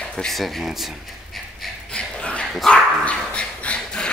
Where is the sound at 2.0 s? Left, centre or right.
Left.